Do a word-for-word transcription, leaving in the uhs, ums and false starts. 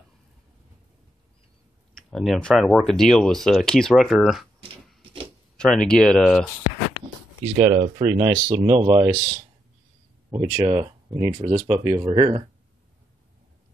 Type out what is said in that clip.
And I'm trying to work a deal with uh, Keith Rucker, trying to get a, he's got a pretty nice little mill vise, which uh, we need for this puppy over here.